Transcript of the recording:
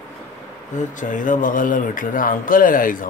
तर चेहरा बघायला भेटलं तर अंकल आहे गाईज.